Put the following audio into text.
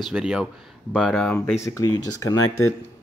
Video, but basically you just connect it.